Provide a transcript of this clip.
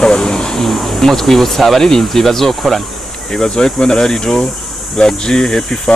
K'Abarundi. Mwo twibutsa abaririmbyi bazokorana? Ibibazo bari kumwe na Rarijo, Black G, Happy.